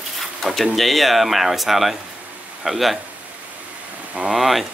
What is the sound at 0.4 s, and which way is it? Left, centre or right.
Speech, centre.